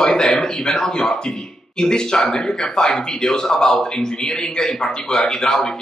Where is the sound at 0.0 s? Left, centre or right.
Centre.